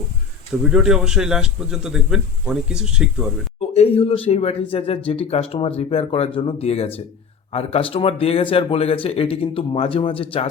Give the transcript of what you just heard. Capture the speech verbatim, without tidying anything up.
তো ভিডিওটি অবশ্যই লাস্ট পর্যন্ত দেখবেন, অনেক কিছু শিখতে পারবেন। তো এই হলো সেই ব্যাটারি চার্জার যেটি কাস্টমার রিপেয়ার করার জন্য দিয়ে গেছে। আর কাস্টমার দিয়ে গেছে আর বলে গেছে এটি কিন্তু মাঝে মাঝে চার্জ।